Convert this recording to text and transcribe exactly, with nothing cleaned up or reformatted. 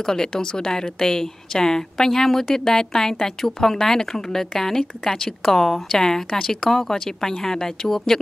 ក៏លាកទងសួតដែរឬទេ? ចា បញ្ហាមួយទៀតដែលតែងតែជួបផងដែរនៅក្នុងរដូវកាលនេះ គឺការឈឺក។ ចា ការឈឺកក៏ជាបញ្ហាដែលជួបញឹក